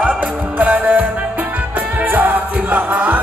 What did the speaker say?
กินกระแดง จากถิ่นละหา